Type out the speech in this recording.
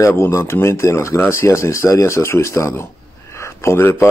Abundantemente las gracias necesarias a su estado. Pondré